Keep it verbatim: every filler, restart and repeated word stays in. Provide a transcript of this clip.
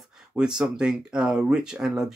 with something uh, rich and luxurious.